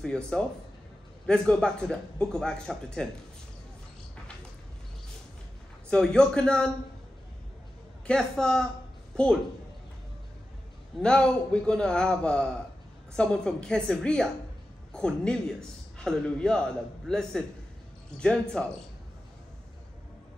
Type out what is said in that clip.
For yourself. Let's go back to the book of Acts chapter 10. So Yochanan, Kepha, Paul. Now we're going to have someone from Caesarea, Cornelius. Hallelujah, the blessed Gentile.